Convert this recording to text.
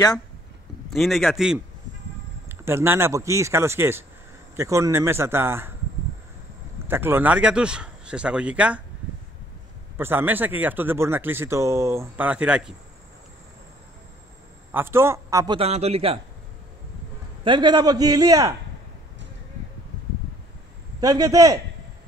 Είναι γιατί περνάνε από εκεί οι σκαλωσιές και χώνουνε μέσα τα κλονάρια τους, σε εισαγωγικά, προς τα μέσα και γι' αυτό δεν μπορεί να κλείσει το παραθυράκι. Αυτό από τα ανατολικά. Φεύγετε από εκεί, Ηλία! Φεύγετε!